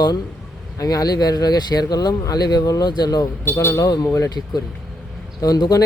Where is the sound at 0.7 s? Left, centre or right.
Left.